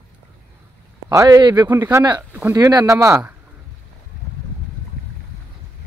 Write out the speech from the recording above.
ओइ बे खुन्थि खानो खुन्थि होनायानो नामा?